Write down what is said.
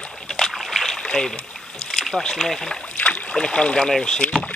Even vastleggen. En dan kan ik dan even zien.